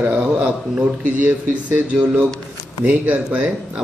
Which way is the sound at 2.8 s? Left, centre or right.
Right.